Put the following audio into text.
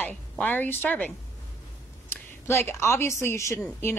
Why are you starving? Like, obviously you shouldn't,